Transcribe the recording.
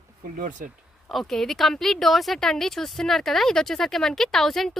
Full door set. Okay, ఇది complete door set అండి. చూస్తున్నారు కదా, ఇది వచ్చేసరికి మనకి 1200.